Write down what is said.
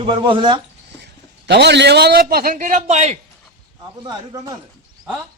બરોબર છે લ્યા? તમારે લેવાનું હોય પસંદ કરી બાઈક. આપણે તો હારું ગમે છે. હા.